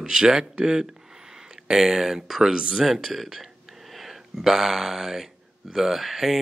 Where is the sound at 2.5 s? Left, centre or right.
Right.